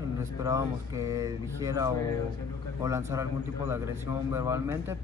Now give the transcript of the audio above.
Esperábamos que dijera o lanzara algún tipo de agresión verbalmente.